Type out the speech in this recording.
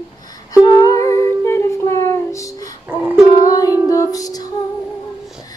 Heart made of glass, or mind of stone.